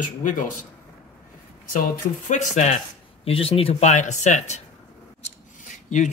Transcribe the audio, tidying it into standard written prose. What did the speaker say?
Wiggles. So to fix that, you just need to buy a set. You